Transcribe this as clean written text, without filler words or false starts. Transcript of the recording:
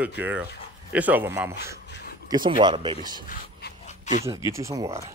Good girl. It's over, mama. Get some water, babies. Get you some water.